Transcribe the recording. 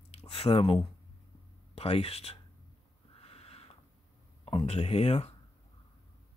Thermal paste onto here.